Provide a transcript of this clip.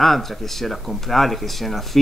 Un'altra, che sia da comprare, che sia in affitto.